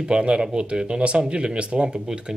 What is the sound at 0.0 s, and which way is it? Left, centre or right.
Speech, right.